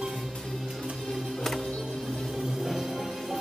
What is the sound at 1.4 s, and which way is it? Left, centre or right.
Music, centre.